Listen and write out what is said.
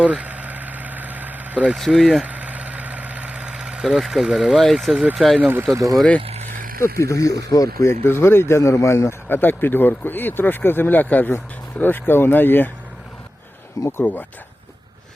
Працює. Трошки заривається, звичайно, бо то догори, то під горку, якби згори йде нормально, а так під горку. І трошки земля, кажу, трошки вона є мокрувата.